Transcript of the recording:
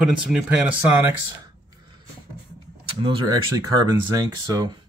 Put in some new Panasonics, and those are actually carbon zinc, so